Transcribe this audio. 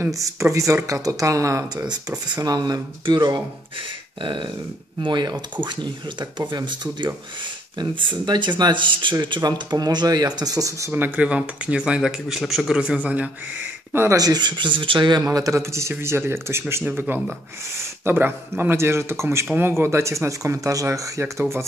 Więc prowizorka totalna, to jest profesjonalne biuro moje od kuchni, że tak powiem, studio. Więc dajcie znać, czy Wam to pomoże. Ja w ten sposób sobie nagrywam, póki nie znajdę jakiegoś lepszego rozwiązania. No, na razie już się przyzwyczaiłem, ale teraz będziecie widzieli, jak to śmiesznie wygląda. Dobra, mam nadzieję, że to komuś pomogło. Dajcie znać w komentarzach, jak to u Was.